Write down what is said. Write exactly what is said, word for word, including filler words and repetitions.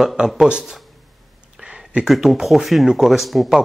Un poste et que ton profil ne correspond pas.